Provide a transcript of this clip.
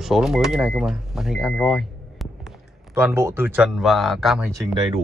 Số nó mới như này cơ mà, màn hình Android. Toàn bộ từ trần và cam hành trình đầy đủ.